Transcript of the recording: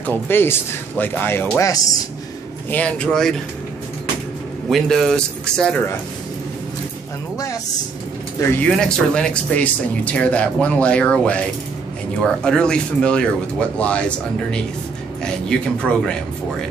Based, like iOS, Android, Windows, etc. Unless they're Unix or Linux based and you tear that one layer away and you are utterly familiar with what lies underneath and you can program for it.